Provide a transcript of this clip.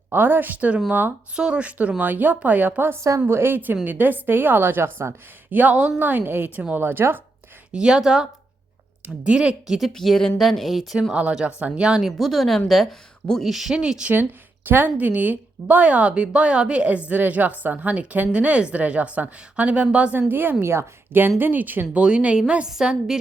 Araştırma, soruşturma yapa yapa sen bu eğitimli desteği alacaksan. Ya online eğitim olacak ya da direkt gidip yerinden eğitim alacaksan. Yani bu dönemde bu işin için kendini bayağı bir bayağı bir ezdireceksin. Hani kendine ezdireceksin. Hani ben bazen diyeyim ya, kendin için boyun eğmezsen bir